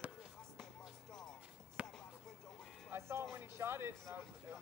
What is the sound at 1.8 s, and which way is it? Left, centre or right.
Basketball bounce, right.